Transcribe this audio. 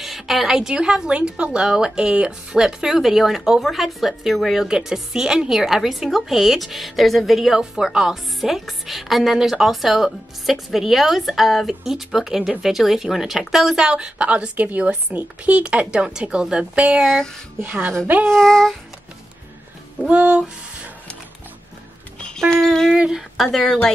And I do have linked below a flip through video, an overhead flip through where you'll get to see and hear every single page. There's a video for all 6, and then there's also 6 videos of each book individually if you want to check those out. But I'll just give you a sneak peek at Don't Tickle the Bear. We have a bear, wolf, bird, other